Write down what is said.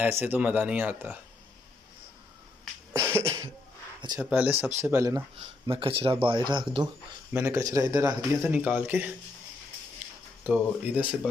ऐसे तो मज़ा नहीं आता। अच्छा, पहले सबसे पहले ना मैं कचरा बाहर रख दूँ। मैंने कचरा इधर रख दिया था निकाल के, तो इधर से।